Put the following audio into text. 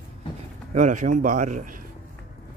E ora c'è un bar.